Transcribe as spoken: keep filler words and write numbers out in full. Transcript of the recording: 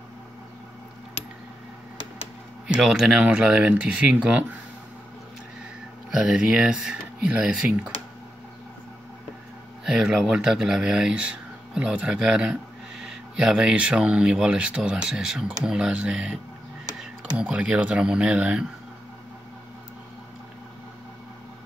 Y luego tenemos la de veinticinco, la de diez y la de cinco. Ahí os la vuelta que la veáis con la otra cara. Ya veis, son iguales todas, ¿eh? Son como las de, como cualquier otra moneda, ¿eh?